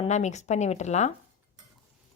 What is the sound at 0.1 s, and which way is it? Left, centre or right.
A woman's voice, left.